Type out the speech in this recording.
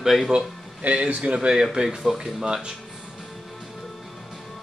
Be, but it is going to be a big fucking match.